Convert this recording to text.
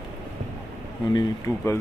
Uni tu.